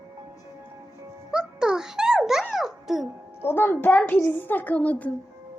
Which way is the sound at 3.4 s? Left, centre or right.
Left.